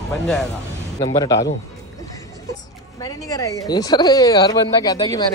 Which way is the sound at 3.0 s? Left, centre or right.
Centre.